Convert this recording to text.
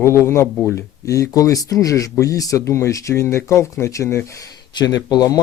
Головна боль. І коли стружиш, боїшся, думаєш, чи він не кавкне, чи не поламає.